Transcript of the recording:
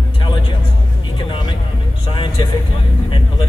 Intelligence, economic, scientific, and political.